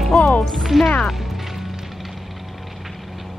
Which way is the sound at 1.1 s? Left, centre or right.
Centre.